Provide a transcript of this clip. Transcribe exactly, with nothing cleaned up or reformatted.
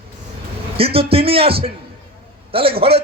কিন্তু তিনি আসেননি। তাহলে ঘরে।